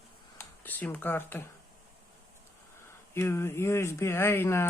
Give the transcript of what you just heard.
Сім-карти. USB-A на.